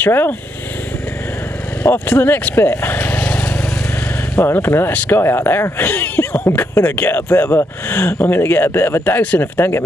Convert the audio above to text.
Trail. Off to the next bit. Well, looking at that sky out there, I'm gonna get a bit of a dousing if I don't get